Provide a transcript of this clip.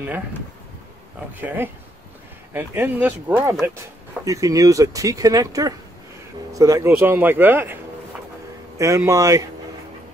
There. Okay. And in this grommet, you can use a T-connector. So that goes on like that. And my